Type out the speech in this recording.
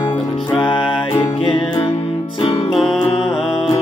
Gonna try again tomorrow.